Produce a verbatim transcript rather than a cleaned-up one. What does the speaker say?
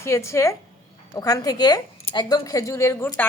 পাঠিয়েছে ওখান থেকে, একদম খেজুরের গুড়।